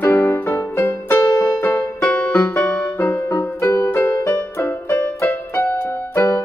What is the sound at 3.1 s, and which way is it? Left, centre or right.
Music, left.